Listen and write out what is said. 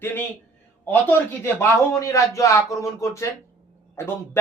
তিনি অতর্কিতে বাহমনি রাজ্য আক্রমণ করছেন এবং